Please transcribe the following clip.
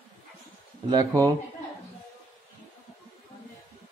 লেখো।